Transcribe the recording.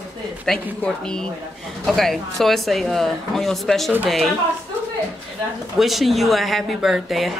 Thank you, Courtney. Okay, so it's a on your special day. Wishing you a happy birthday.